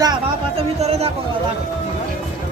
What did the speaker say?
বাবা, ভিতরে দেখো।